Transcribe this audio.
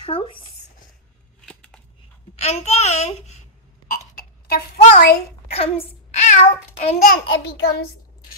Toast. And then the foil comes out and then it becomes.